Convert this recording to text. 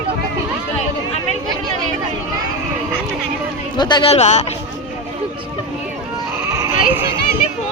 ಗೊತ್ತಾಗಲ್ವಾ?